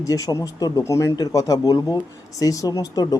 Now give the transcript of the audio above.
যে সমস্ত ডকুমেন্টের কথা বলবো, সেই সমস্ত।